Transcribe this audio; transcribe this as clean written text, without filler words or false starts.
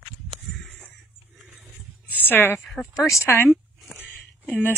So her first time in this.